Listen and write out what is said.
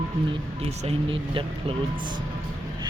Need this. I need the clothes.